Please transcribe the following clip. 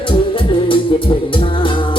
คิดถึงหน้า